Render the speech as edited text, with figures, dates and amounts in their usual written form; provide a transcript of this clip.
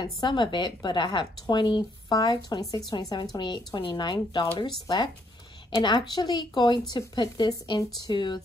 And some of it, but I have 25, 26, 27, 28, $29 left. And I'm actually going to put this into